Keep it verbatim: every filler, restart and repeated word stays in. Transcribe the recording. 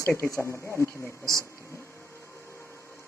ते त्याच्यामध्ये आणखीन एक बसवते मी.